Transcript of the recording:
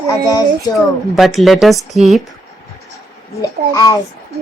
Others do. But let us keep As.